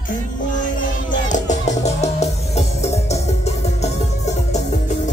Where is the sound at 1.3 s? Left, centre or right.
Left.